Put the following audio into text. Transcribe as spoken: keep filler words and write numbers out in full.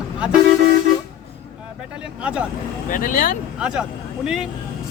আজাদ সদস্য, battalion Azad. Battalion Azad. উনি।